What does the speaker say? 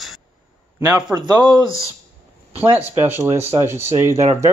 Now, for those plant specialists, I should say, that are